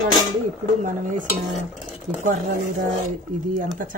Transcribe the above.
చూడండి, ఇప్పుడు మనం వేసిన ఈ కొర్రలు ఇది ఎంత.